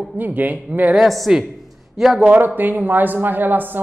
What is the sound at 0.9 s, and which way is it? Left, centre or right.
Speech, centre.